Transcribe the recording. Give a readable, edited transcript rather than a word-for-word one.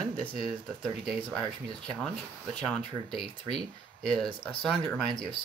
This is the 30 Days of Irish Music Challenge. The challenge for day 3 is a song that reminds you of